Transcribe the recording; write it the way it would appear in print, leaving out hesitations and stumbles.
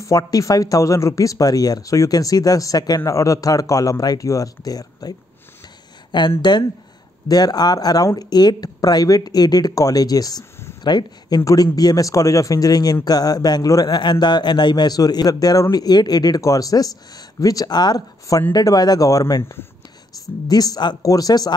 45,000 rupees per year. So you can see the second or the third column, right? You are there, right? And then there are around 8 private aided colleges, right, including BMS College of Engineering in Bangalore and the NI Mysore. There are only 8 aided courses which are funded by the government. These courses